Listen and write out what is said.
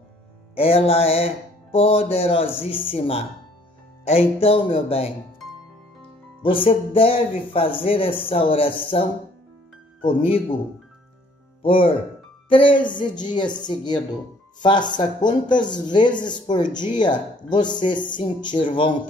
Ela é poderosíssima. Então, meu bem, você deve fazer essa oração comigo por 13 dias seguidos. Faça quantas vezes por dia você sentir vontade.